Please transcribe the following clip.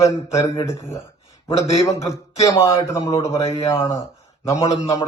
തെരഞ്ഞെടുക്കുക. ഇവിടെ ദൈവം കൃത്യമായിട്ട് നമ്മളോട് പറയുകയാണ്, നമ്മളും നമ്മുടെ